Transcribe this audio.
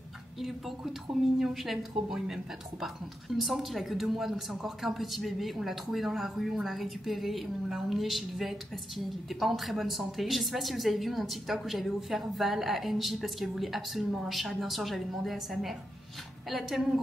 Il est beaucoup trop mignon, je l'aime trop. Bon, il m'aime pas trop par contre. Il me semble qu'il a que 2 mois, donc c'est encore qu'un petit bébé. On l'a trouvé dans la rue, on l'a récupéré et on l'a emmené chez le vet parce qu'il n'était pas en très bonne santé. Je sais pas si vous avez vu mon TikTok où j'avais offert Val à Angie parce qu'elle voulait absolument un chat. Bien sûr, j'avais demandé à sa mère. Elle a tellement